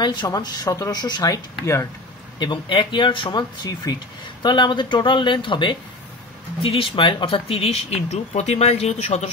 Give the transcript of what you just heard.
Mile সমান 1760 yard এবং 1 yard সমান 3 ফিট। তাহলে আমাদের টোটাল লেন্থ হবে 30 মাইল, অর্থাৎ 30 ইন্টু প্রতি মাইল যেহেতু 17।